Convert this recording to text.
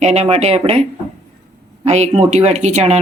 એના માટે આપણે આ એક મોટી વાટકી ચણા.